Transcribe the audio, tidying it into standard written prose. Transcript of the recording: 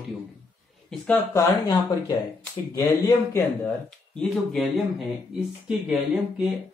होगी। इसका कारण यहाँ पर क्या है कि गैलियम के अंदर ये जो गैलियम है, इसके गैलियम के